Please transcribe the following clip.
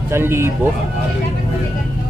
1,000.